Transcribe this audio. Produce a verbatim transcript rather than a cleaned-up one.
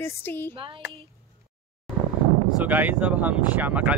Bye. So guys, अब हम श्यामा काली।